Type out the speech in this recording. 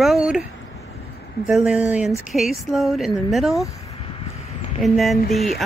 Road, the Lillian's caseload in the middle, and then the